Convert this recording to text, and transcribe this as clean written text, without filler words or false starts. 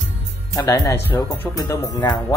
Em đẩy này sở hữu công suất lên tới 1000W.